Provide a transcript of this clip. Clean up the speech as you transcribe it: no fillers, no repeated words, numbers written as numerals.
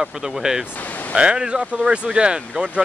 For the waves. And he's off to the races again, going to try